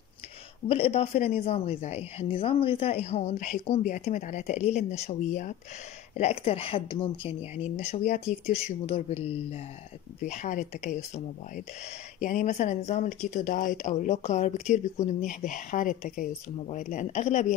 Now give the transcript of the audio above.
وبالإضافة لنظام غذائي. النظام الغذائي هون رح يكون بيعتمد على تقليل النشويات لأكثر حد ممكن. يعني النشويات هي كتير شيء مضر بحالة تكيس المبايض. يعني مثلا نظام ال keto diet أو ال low carb كتير بيكون منيح بحالة تكيس المبايض، لأن أغلب.